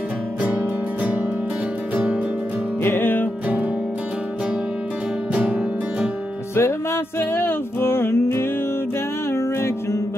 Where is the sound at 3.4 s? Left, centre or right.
Right.